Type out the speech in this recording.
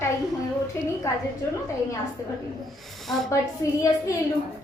Time হয়ে ওঠেনি কাজের জন্য, তাই আমি আসতে পারিনি। বাট সিরিয়াসলি এই লুক।